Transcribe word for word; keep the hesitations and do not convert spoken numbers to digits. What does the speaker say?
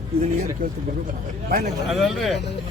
ಇದನ್ನ ಏನು ಕೇಳ್ತಿದ್ರು? ಅದಲ್ರಿ.